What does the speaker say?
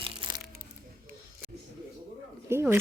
І ось.